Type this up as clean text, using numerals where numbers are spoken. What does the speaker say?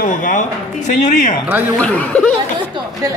Abogado. Señoría. Rayo igual 1.